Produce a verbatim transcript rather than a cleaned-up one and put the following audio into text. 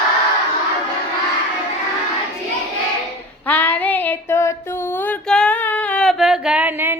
હારે એ તો તુર્ક અફઘાન.